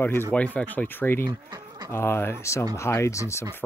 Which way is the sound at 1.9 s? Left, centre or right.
Left.